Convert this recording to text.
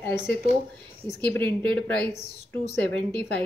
ऐसे तो इसकी प्रिंटेड प्राइस 275।